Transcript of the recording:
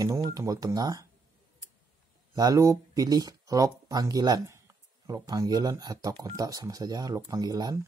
Menu, tombol tengah. Lalu pilih log panggilan. Log panggilan atau kontak sama saja, log panggilan.